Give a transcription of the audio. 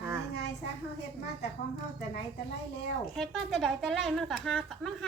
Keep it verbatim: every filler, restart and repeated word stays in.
ง่ายๆซะเฮาเฮ็ดมาแต่ของเฮาแต่ไหนแต่ไรแล้ว เฮ็ดมาแต่ใดแต่ไรมันก็หามันหา